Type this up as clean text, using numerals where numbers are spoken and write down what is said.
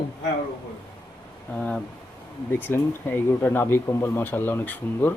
হ্যাঁ, ওরকম। দেখছিলেন এই গরুটার নাভি কম্বল মাশাআল্লাহ অনেক সুন্দর।